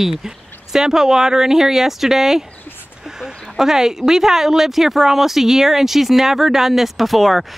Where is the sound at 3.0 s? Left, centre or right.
Centre.